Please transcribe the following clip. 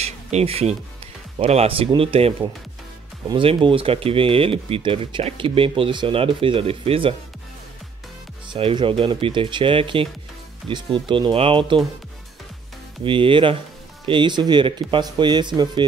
Enfim, bora lá, segundo tempo. Vamos em busca, aqui vem ele, Peter Cech, bem posicionado, fez a defesa. Saiu jogando Peter Cech, disputou no alto. Vieira, que isso, Vieira, que passe foi esse, meu filho?